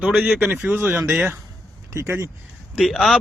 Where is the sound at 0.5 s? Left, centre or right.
Right.